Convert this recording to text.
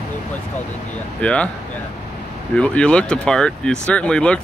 A little place called India. Yeah? Yeah. You look the part. You certainly look